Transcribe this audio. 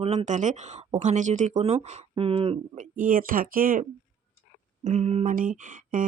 বললাম তাহলে ওখানে যদি কোনো ইয়ে থাকে, মানে।